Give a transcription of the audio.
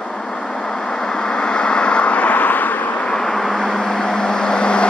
(no speech)